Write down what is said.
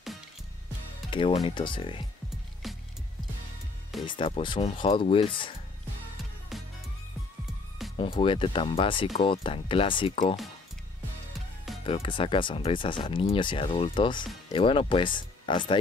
Qué bonito se ve. Ahí está pues un Hot Wheels. Un juguete tan básico, tan clásico, pero que saca sonrisas a niños y adultos. Y bueno, pues hasta ahí.